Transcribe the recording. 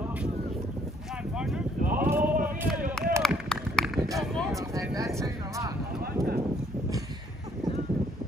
And that's saying a lot.